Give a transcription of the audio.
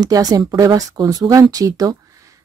Hacen pruebas con su ganchito.